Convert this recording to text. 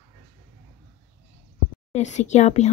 जैसे कि आप यहाँ।